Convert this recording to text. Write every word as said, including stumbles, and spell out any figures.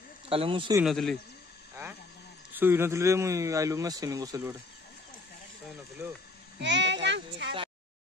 କାଲି ମୁଁ ଶୋଇ ନଥିଲି, ଶୋଇ ନଥିଲି ରେ। ମୁଇଁ ଆଇଲୁ ମେସିନ୍ ବସେଇଲୁ ଗୋଟେ। ଶୋଇନଥିଲୁ?